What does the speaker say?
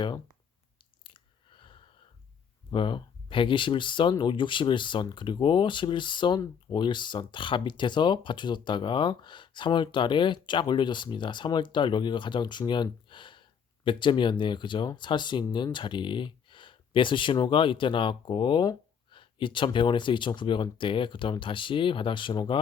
뭐야? 121선, 61선, 그리고 11선, 5일선 다 밑에서 받쳐줬다가 3월 달에 쫙 올려줬습니다. 3월 달 여기가 가장 중요한 맥점이었네요. 그죠? 살 수 있는 자리. 매수 신호가 이때 나왔고 2100원에서 2900원대, 그 다음 다시 바닥 신호가.